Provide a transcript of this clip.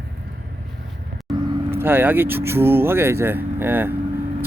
자, 약이 축축하게 이제, 예.